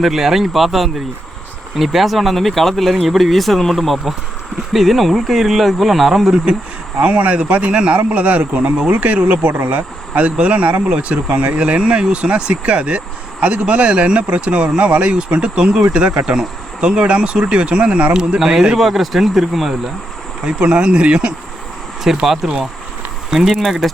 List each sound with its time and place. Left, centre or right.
0.0 s speech: centre
7.0 s speech: right; by 19.7 s centre
20.4 s speech: right
22.0 s speech: centre